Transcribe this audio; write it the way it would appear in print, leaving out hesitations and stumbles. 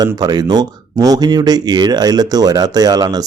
പറയുന്നു. മോഹിനിയുടെ 7 അയലത്ത് വരാത്തയാളാണ്.